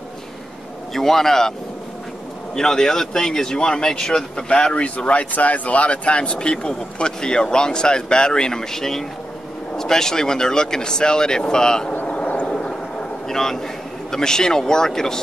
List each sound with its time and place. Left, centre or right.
0.9 s speech: centre
2.5 s speech: centre
4.8 s speech: left; by 11.9 s centre
12.1 s a sound: left
13.3 s speech: centre